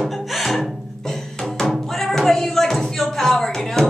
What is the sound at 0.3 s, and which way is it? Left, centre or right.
Music, centre.